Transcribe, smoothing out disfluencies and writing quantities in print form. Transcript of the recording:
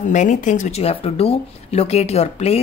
Many things which you have to do. Locate your place.